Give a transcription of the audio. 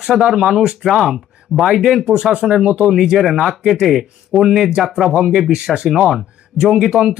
ব্যবসাদার মানুষ Trump Biden প্রশাসনের মতো নিজের নাক কেটে অন্যের যাত্রাভঙ্গে বিশ্বাসী নন। জঙ্গিতন্ত্র।